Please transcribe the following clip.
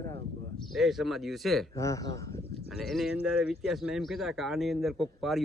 બે સમાધિઓ છે. હા હા. અને એની અંદર ઇતિહાસમાં એમ કહેતા કે આની અંદર કોઈક પારી.